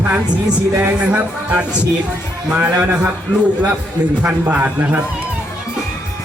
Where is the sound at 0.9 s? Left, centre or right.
Right.